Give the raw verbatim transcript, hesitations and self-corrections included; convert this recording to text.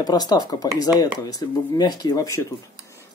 Проставка из-за этого. Если бы мягкие вообще тут.